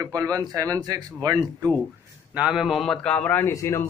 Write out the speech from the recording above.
1117612। नाम है मोहम्मद कामरान। इसी नंबर।